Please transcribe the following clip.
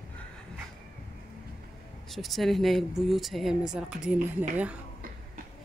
شفت ثاني هنايا البيوت هي مازال قديمة هنايا.